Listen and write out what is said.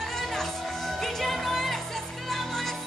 Cadenas y ya no eres esclavo.